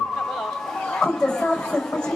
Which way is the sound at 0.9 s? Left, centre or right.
Centre.